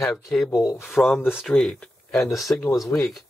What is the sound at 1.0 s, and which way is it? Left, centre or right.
Speech, centre.